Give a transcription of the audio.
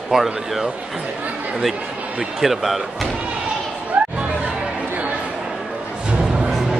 Part of it, you know? And they kid about it.